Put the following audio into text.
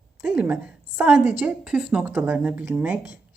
Değil mi? Sadece püf noktalarını bilmek.